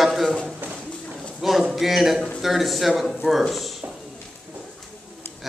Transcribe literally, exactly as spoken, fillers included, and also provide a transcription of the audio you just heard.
Chapter, I'm going to begin at the thirty-seventh verse.